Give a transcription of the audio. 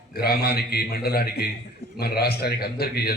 గ్రామానికి, మండలానికి, మన రాష్ట్రానికి అందరికీ.